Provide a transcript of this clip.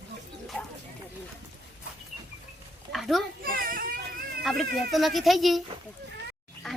આઢું, આપણી ભેં તો નક્કી થઈ ગઈ.